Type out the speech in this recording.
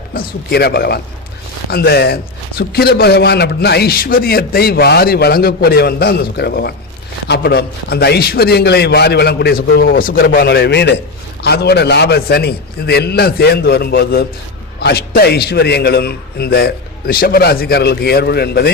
சுக்கிர பகவான். அந்த சுக்கிர பகவான் அப்படின்னா ஐஸ்வர்யத்தை வாரி வழங்கக்கூடியவன் தான் அந்த சுக்கிர பகவான். அப்புறம் அந்த ஐஸ்வர்யங்களை வாரி வழங்கக்கூடிய சுக்கிர பகவானுடைய வீடு, அதோட லாப சனி, இது எல்லாம் சேர்ந்து வரும்போது அஷ்ட ஐஸ்வர்யங்களும் இந்த ரிஷபராசிக்காரர்களுக்கு ஏற்படும் என்பதை.